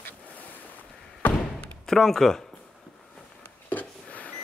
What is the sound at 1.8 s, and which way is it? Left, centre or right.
Speech, centre.